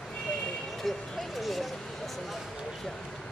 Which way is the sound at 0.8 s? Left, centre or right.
Centre.